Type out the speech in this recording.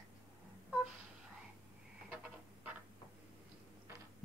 Of.